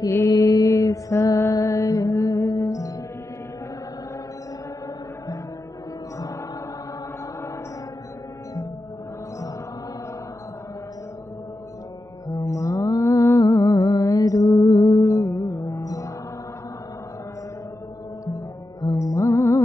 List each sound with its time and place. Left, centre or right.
0.3 s mantra: left
1.5 s music: left
12.3 s music: left
18.2 s music: left